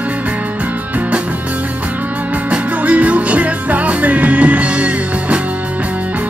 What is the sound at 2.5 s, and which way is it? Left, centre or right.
Music, right.